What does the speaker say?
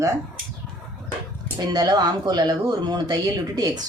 இப்போ இந்த அளவு ஆம்கோல் அளவு ஒரு 3 தையல் விட்டுட்டு எக்ஸ்ட்ரா.